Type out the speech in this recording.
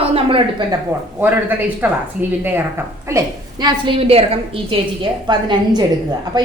അത് നമ്മൾ ഡിപ്പെൻഡ് അപ്പോൾ ഓരോരുത്തരുടെ ഇഷ്ടമാണ് സ്ലീവിന്റെ ഇറക്കം അല്ലേ. ഞാൻ സ്ലീവിന്റെ ഇറക്കം ഈ ചേച്ചിക്ക് 15 എടുക്കുക. അപ്പോൾ